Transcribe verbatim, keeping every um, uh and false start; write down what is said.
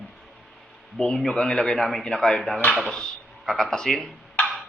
Buong nyug ang nilagay namin, kinakayod namin, tapos kakatasin.